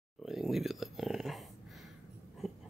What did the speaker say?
I leave it like that.